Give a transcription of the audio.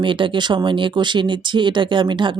আমি এটাকে সময় নিয়ে কষিয়ে নিচ্ছি। এটাকে আমি ঢাকনা।